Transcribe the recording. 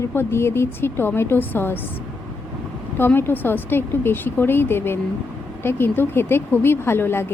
এরপর দিয়ে দিচ্ছি tomato sauce. Tomato সসটা একটু বেশি করেই দেবেন, এটা কিন্তু খেতে খুবই ভালো লাগে।